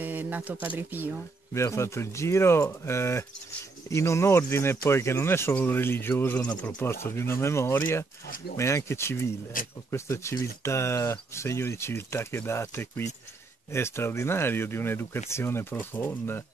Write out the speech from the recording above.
È nato Padre Pio. Abbiamo fatto il giro in un ordine poi che non è solo religioso, una proposta di una memoria, ma è anche civile. Ecco, questa civiltà, segno di civiltà che date qui è straordinario, di un'educazione profonda.